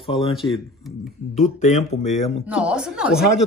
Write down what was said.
Falante do tempo mesmo. Nossa, não. O rádio.